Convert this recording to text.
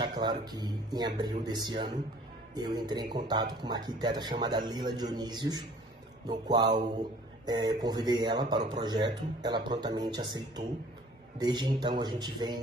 Claro que em abril desse ano eu entrei em contato com uma arquiteta chamada Lila Dionísios, no qual convidei ela para o projeto, ela prontamente aceitou. Desde então a gente vem